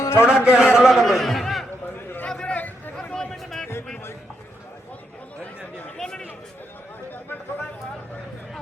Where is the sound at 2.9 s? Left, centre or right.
Centre.